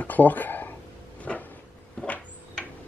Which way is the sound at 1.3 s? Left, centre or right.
Centre.